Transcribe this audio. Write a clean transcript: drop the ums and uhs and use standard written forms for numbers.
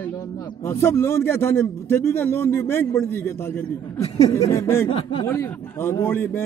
हाँ, सब लोन के थाने, थे दूजा लोन दियो, बैंक बण जी के थारे घर की। मैं बैंक। गोली। हाँ, गोली बैंक।